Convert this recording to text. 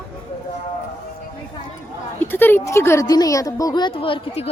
इथं तर इतकी गर्दी नाही. आता बघूयात वर किती.